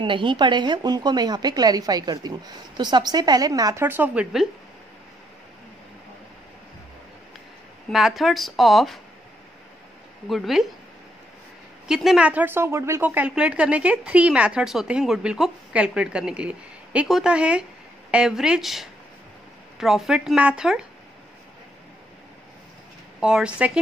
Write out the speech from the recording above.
नहीं पढ़े हैं उनको मैं यहाँ पे क्लैरिफाई करती हूँ। तो सबसे पहले methods of goodwill, methods of goodwill, कितने methods of goodwill को कैलकुलेट करने के? 3 मेथड्स होते हैं गुडविल को कैलकुलेट करने के लिए। एक होता है average profit method और सेकंड